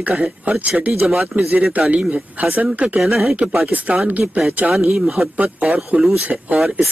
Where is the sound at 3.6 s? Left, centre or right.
Right.